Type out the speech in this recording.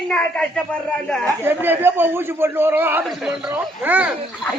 என்ன கஷ்டப்படுறாங்க? எப்படி எப்படியோ போய் ஊசி போட்டு வரோம், ஆபரேஷன் பண்றோம்.